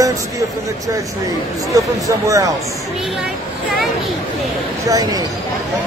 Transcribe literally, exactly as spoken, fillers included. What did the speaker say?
Don't steal from the treasury. Steal from somewhere else. We like shiny things. Shiny.